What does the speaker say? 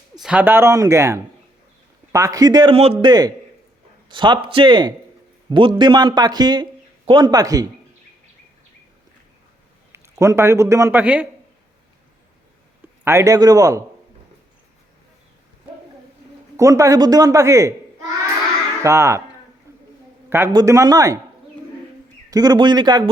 সাধারণ জ্ঞান। পাখিদের মধ্যে সবচেয়ে বুদ্ধিমান পাখি কোন পাখি? কোন পাখি বুদ্ধিমান পাখি? আইডিয়া করে বল, কোন পাখি বুদ্ধিমান পাখি? কাক। কাক বুদ্ধিমান নয়? কি করে বুঝলি কাক?